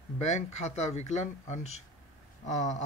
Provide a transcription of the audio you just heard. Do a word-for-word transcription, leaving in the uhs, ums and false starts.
Bank खाता विकलन अंश।